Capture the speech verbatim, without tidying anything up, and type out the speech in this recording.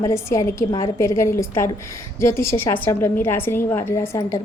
సామరస్యానికి మారుపేరుగా నిలుస్తారు. జ్యోతిష శాస్త్రంలో మీ రాశిని వారి రాశి అంటారు.